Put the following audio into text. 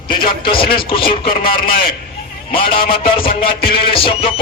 त्याच्यात कसलीच कुसूर करणार नाही. माढा मतदारसंघात दिलेले शब्द.